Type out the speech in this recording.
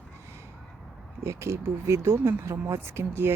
Який був відомим громадським діячем.